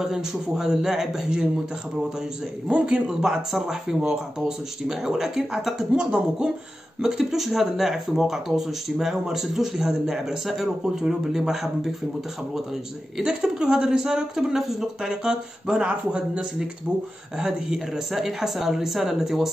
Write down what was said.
باغي نشوفوا هذا اللاعب باه يجي المنتخب الوطني الجزائري. ممكن البعض صرح في مواقع التواصل الاجتماعي، ولكن أعتقد معظمكم ما كتبتوش لهذا اللاعب في مواقع التواصل الاجتماعي وما رسلتوش لهذا اللاعب رسائل وقلت له باللي مرحبا بك في المنتخب الوطني الجزائري. إذا كتبت له هذه الرسالة اكتب لنا في صندوق التعليقات باه نعرفوا هاد الناس اللي كتبوا هذه الرسائل حسب الرسالة التي.